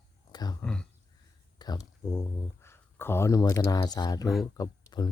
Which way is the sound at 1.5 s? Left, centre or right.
Centre.